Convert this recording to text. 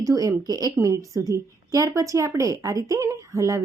કીધું એમ કે 1 મિનિટ સુધી. ત્યાર પછી આપણે આ રીતે એને હલાવી.